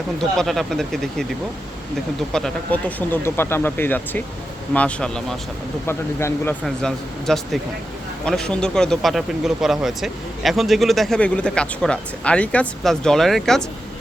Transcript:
এখন দোপাট্টাটা আপনাদেরকে দেখিয়ে দিব। দেখুন দোপাট্টাটা কত সুন্দর দোপাট্টা আমরা পেয়ে যাচ্ছি। মাশাআল্লাহ মাশাআল্লাহ। দোপাট্টা ডিজাইনগুলো ফ্রেন্ডস জাস্ট দেখুন, অনেক সুন্দর করে দোপাট্টা প্রিন্টগুলো করা হয়েছে। এখন যেগুলো দেখাবে এগুলোতে কাজ করা আছে, আরি কাজ প্লাস ডলারের কাজ।